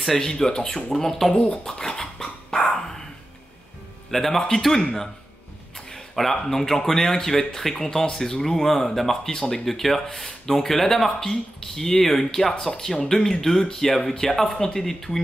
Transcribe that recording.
Il s'agit de, attention, roulement de tambour, la Dame Harpie Toon. Voilà, donc j'en connais un qui va être très content, c'est Zulu, hein, Dame Harpie, son deck de cœur. Donc la Dame Harpie, qui est une carte sortie en 2002, qui a affronté des Toons,